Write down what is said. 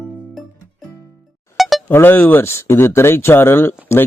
Hello viewers, இது திரைச்சாரல்.